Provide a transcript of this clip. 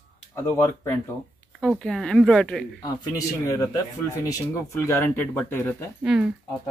ಅದು work pant. Okay, embroidery. Finishing ಇರುತ್ತೆ, full ಫಿನಿಶಿಂಗು, full guaranteed ಬಟ್ಟೆ ಇರುತ್ತೆ. ಆ.